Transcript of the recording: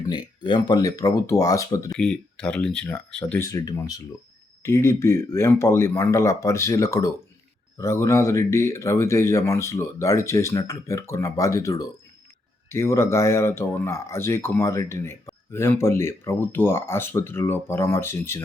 వేంపల్లి ప్రభుత్వ ఆసుపత్రికి తరలించిన సతీష్ రెడ్డి మనుషులు. టీడీపీ వేంపల్లి మండల పరిశీలకుడు రఘునాథ్ రెడ్డి, రవితేజ మనుషులు దాడి చేసినట్లు పేర్కొన్న బాధితుడు. తీవ్ర గాయాలతో ఉన్న అజయ్ కుమార్ రెడ్డిని వేంపల్లి ప్రభుత్వ ఆసుపత్రిలో పరామర్శించిన.